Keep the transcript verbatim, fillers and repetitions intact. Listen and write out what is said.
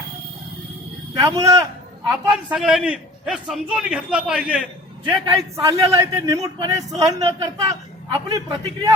त्यामुळं आपण सगळ्यांनी हे समजून घेतलं पाहिजे. जे काही चाललेलं आहे ते निमूटपणे सहन न करता आपली प्रतिक्रिया.